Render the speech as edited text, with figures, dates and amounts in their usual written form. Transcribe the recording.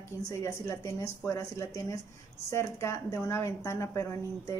15 días si la tienes fuera, si la tienes cerca de una ventana pero en interior.